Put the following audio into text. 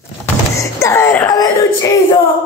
Davvero l'avete ucciso!